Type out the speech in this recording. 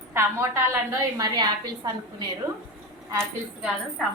టమోటాలు అండో మరి apples అనుకునేరు, apples కాదు.